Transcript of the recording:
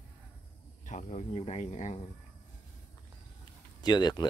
Trời ơi, nhiều đây ăn. Chưa được nữa.